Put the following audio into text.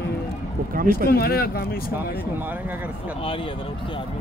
वो काम इसको मारेगा, काम इसको मारेगा अगर इसका आ रही है इधर उठ के आदमी।